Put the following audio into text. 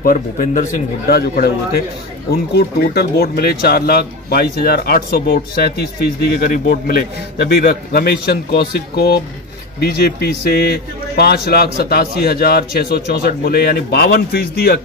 पर भूपेंद्र सिंह हुड्डा जो खड़े हुए थे उनको टोटल वोट मिले 4,22,800 वोट, 37% के करीब वोट मिले। जबकि रमेश चंद कौशिक को बीजेपी से 5,87,664 मिले, यानी 52%।